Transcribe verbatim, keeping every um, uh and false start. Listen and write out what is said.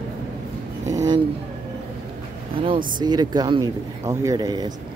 And I don't see the gummy. Oh, here they is.